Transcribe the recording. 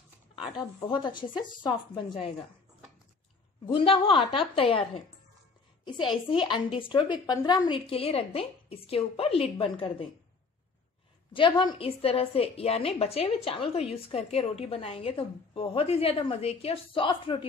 आटा बहुत अच्छे से सॉफ्ट बन जाएगा। गूंदा हुआ आटा अब तैयार है। इसे ऐसे ही अनडिस्टर्ब एक 15 मिनट के लिए रख दें। इसके ऊपर लिड बंद कर दें। जब हम इस तरह से यानी बचे हुए चावल को यूज करके रोटी बनाएंगे तो बहुत ही ज्यादा मजे की और सॉफ्ट रोटी।